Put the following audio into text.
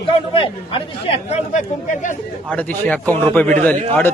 51 रुपये, 3851 रुपये कुमकर. 3851 रुपये बीट झाली.